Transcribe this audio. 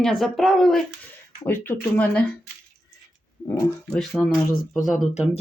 Заправили. Ось тут у мене, о, вийшла на позаду там.